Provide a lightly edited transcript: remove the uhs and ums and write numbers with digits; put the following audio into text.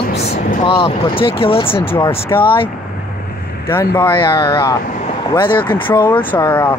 Of particulates into our sky, done by our weather controllers, our